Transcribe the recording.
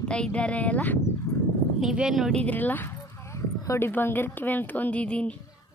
ಇದ್ದಾರೆ ಎಲ್ಲ. ನೀವೇ ನೋಡಿದ್ರಲ್ಲ ನೋಡಿ, ಬಂಗಾರ ಕಿವಿ ಅಂತ ತೊಂದಿದ್ದೀನಿ.